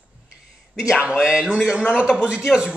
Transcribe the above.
Vediamo, è l'unica, una nota positiva.